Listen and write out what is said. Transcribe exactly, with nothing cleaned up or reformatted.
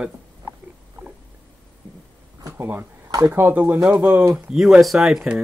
Hold on. They call it the Lenovo U S I Pen.